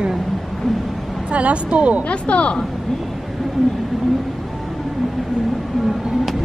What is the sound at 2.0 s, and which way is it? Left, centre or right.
Speech, left.